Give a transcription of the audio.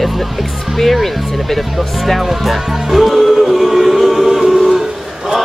Experiencing a bit of nostalgia.